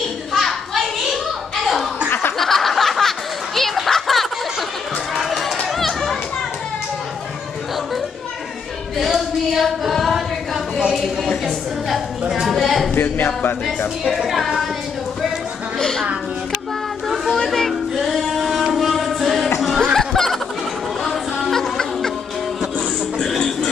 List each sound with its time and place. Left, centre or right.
0.3 s children playing: centre
2.3 s snicker: centre
3.9 s a sound: centre
5.1 s run: centre
5.8 s children playing: centre
8.9 s a sound: centre
11.4 s a sound: centre
13.0 s speech: left
14.0 s music: centre
15.8 s a woman's voice: centre
17.5 s music: centre
20.0 s a sound: centre
21.1 s music: centre